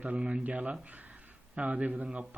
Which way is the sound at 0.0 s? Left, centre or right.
Right.